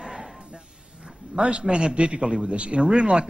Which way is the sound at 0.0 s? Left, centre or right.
Centre.